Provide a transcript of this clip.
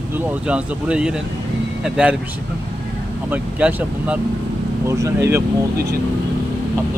Noodle alacağınızda buraya gelin dermişim. Ama gerçekten bunlar orijinal ev yapımı olduğu için tatlı.